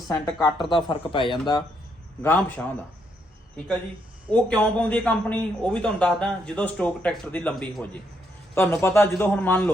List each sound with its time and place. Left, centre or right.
0.4 s speech: centre
4.3 s a man's voice: centre